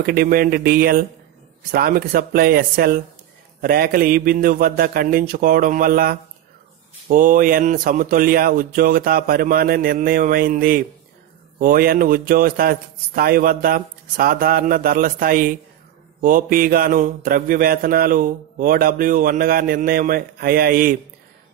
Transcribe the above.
Demand DL, శ్రామిక supply SL రేఖలు ఈ బిందువు వద్ద ఖండించుకోవడం వల్ల ఓఎన్ సమతుల్య ఉద్యోగతా పరిమాణం నిర్ణయమైంది. ఓఎన్ ఉద్యోగ స్థాయి వద్ద సాధారణ ధరల స్థాయి ఓపీగాను, ద్రవ్య వేతనాలు OW1గా నిర్ణయం అయ్యాయి.